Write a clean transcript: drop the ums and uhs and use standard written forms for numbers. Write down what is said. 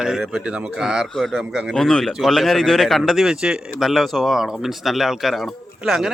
അതേപ്പറ്റി നമുക്ക് ആർക്കുമായിട്ട് നമുക്ക് അങ്ങനെ ഒന്നുമില്ല. കൊല്ലംകാർ ഇതുവരെ കണ്ടതി വെച്ച് നല്ല സ്വഭാവമാണോ? മീൻസ് നല്ല ആൾക്കാരാണോ? അല്ല, അങ്ങനെ.